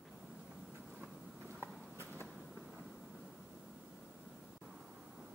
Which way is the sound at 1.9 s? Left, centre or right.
Right.